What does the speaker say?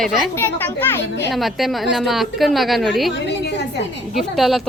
ಇದೆ. ನಮ್ಮ ಅತ್ತೆ, ನಮ್ಮ ಅಕ್ಕನ ಮಗ ನೋಡಿ, ಗಿಫ್ಟ್ ಎಲ್ಲ.